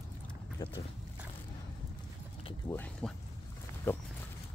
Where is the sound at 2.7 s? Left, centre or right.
Centre.